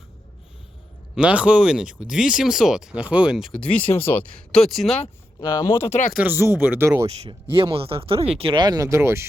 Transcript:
На хвилиночку, 2700, на хвилиночку, 2700. То ціна мототрактор Зубр дорожче. Є мототрактори, які реально дорожчі.